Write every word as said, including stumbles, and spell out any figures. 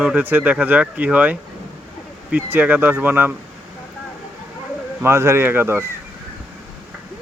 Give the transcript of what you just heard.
উঠেছে, দেখা যাক কি হয়। পিচ্চি একাদশ বনাম মাঝারি একাদশ।